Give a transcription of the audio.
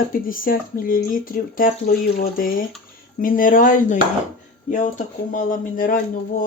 50 мл теплої води, мінеральної. Я отаку мала мінеральну воду.